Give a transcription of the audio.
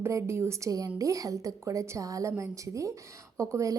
Bread use చేయండి, హెల్త్కి కూడా చాలా మంచిది. ఒకవేళ